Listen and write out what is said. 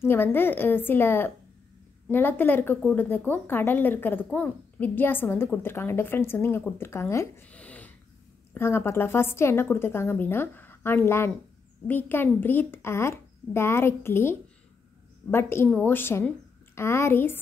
இங்கே வந்து சில நிலத்தில் இருக்கக்கூடியதுக்கும் கடலில் இருக்கிறதுக்கும் வித்தியாசம் வந்து கொடுத்துருக்காங்க, டிஃப்ரென்ஸ் வந்து இங்கே கொடுத்துருக்காங்க. வாங்க பார்க்கலாம். ஃபஸ்ட்டு என்ன கொடுத்துருக்காங்க அப்படின்னா, on land we can breathe air directly, but in ocean air is